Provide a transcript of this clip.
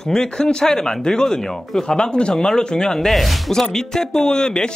분명히 큰 차이를 만들거든요. 그리고 가방끈도 정말로 중요한데 우선 밑에 부분은 메쉬